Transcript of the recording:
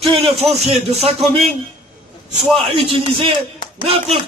Que le foncier de sa commune soit utilisé n'importe.